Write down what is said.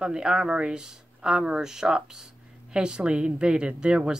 From the armorers' shops hastily invaded, there was